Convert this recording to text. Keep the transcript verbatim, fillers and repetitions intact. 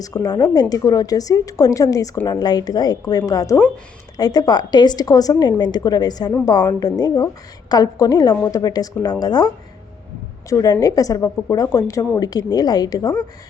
తీసుకున్నాను. మెంతికూర వచ్చేసి కొంచెం తీసుకున్నాను, లైట్గా, ఎక్కువేం కాదు. అయితే టేస్ట్ కోసం నేను మెంతికూర వేసాను, బాగుంటుంది. కలుపుకొని ఇలా మూత పెట్టేసుకున్నాం కదా. చూడండి, పెసరపప్పు కూడా కొంచెం ఉడికింది లైట్గా.